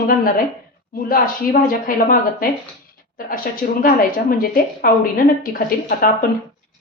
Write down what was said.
घालणार आहे. मुलं अशी भाज्या खायला मागत नाहीत, तर अशा चिरून घालायच्या म्हणजे ते आवडीनं नक्की खातील. आता आपण.